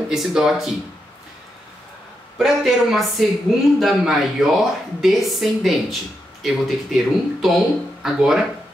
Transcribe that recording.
Esse dó aqui. Para ter uma segunda maior descendente, eu vou ter que ter um tom agora.